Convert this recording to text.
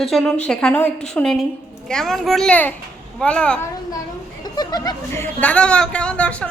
তো চলুন সেখানেও একটু শুনে নিই। কেমন ঘুরলে বলো দাদা, বল কেমন দর্শন?